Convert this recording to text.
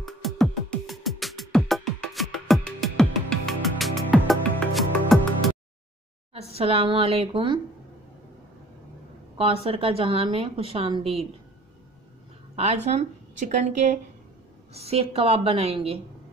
अस्सलामुअलैकुम, कौसर का जहां में खुशामदीद। आज हम चिकन के सीख कबाब बनाएंगे।